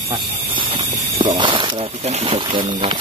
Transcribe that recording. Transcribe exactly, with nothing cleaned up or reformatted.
Mas, coba Mas, perhatikan di bagian.